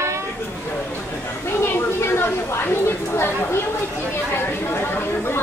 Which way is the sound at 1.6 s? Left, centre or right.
Left.